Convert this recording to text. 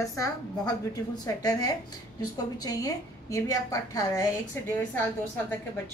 सा बहुत beautiful sweater है, जिसको भी चाहिए। ये भी आपका 18 है, 1 से 1.5 साल 2 साल तक के बच्चे।